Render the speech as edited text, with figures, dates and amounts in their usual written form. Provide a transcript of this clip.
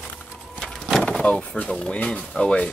Oh, for the win. Oh, wait.